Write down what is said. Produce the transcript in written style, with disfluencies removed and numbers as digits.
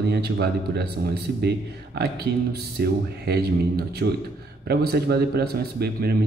Ativar a depuração USB aqui no seu Redmi Note 8. Para você ativar a depuração USB, primeiramente